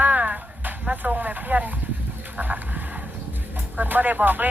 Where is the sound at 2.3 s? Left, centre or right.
Right.